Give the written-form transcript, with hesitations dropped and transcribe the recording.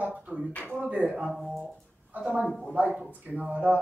というところで、頭にこうライトをつけながら。